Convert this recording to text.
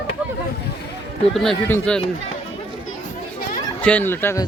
Photo नाही, shooting चालू. Channel टाकायचं.